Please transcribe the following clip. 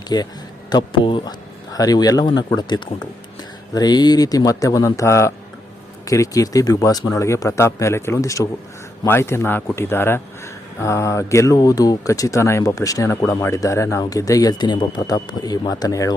ತಪ್ಪು ಅರಿವು ಎಲ್ಲವನ್ನು ಕೂಡ ತಿದ್ಕೊಂಡ್ರು. ಆದರೆ ಈ ರೀತಿ ಮತ್ತೆ ಬಂದಂಥ ಕಿರಿಕೀರ್ತಿ ಬಿಗ್ ಬಾಸ್ ಮನೆಯೊಳಗೆ ಪ್ರತಾಪ್ ಮೇಲೆ ಕೆಲವೊಂದಿಷ್ಟು ಮಾಹಿತಿಯನ್ನು ಕೊಟ್ಟಿದ್ದಾರೆ. ಗೆಲ್ಲುವುದು ಖಚಿತನ ಎಂಬ ಪ್ರಶ್ನೆಯನ್ನು ಕೂಡ ಮಾಡಿದ್ದಾರೆ. ನಾವು ಗೆದ್ದೇ ಗೆಲ್ತೀನಿ ಎಂಬ ಪ್ರತಾಪ್ ಈ ಮಾತನ್ನು ಹೇಳುವ.